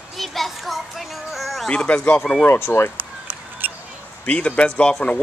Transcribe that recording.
The best golfer in the world. Be the best golfer in the world, Troy. Be the best golfer in the world.